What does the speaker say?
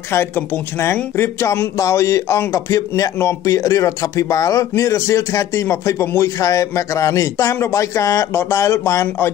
ខេត្តកំពង់ឆ្នាំង រៀបចំដោយអង្គភាពអ្នកនាំពាក្យរាជរដ្ឋាភិបាល នារសៀលថ្ងៃទី26ខែមករានេះ។ តាមរបាយការណ៍ដដែលបានឲ្យ